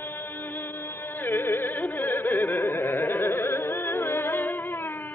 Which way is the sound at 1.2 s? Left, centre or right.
Left.